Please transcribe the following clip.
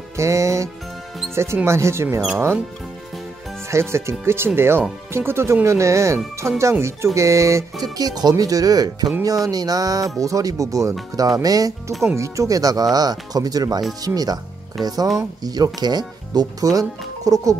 이렇게 세팅만 해주면 사육 세팅 끝인데요. 핑크토 종류는 천장 위쪽에 특히 거미줄을 벽면이나 모서리 부분, 그 다음에 뚜껑 위쪽에다가 거미줄을 많이 칩니다. 그래서 이렇게 높은 코르크.